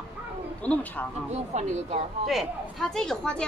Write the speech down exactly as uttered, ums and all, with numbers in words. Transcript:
都那么长啊。不用换这个杆儿哈。对，它这个花。